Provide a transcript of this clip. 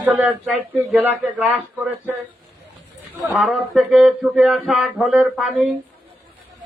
অঞ্চলের চারটি জেলাকে গ্রাস করেছে। ভারত থেকে ছুটে আসা ঢলের পানি।